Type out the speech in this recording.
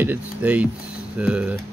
United States.